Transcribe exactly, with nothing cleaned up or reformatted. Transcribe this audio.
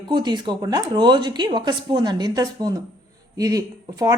ఎక్కువ తీసుకోకుండా రోజుకి ఒక స్పూన్ అండి, ఇంత స్పూను ఇది. ఫార్టీ.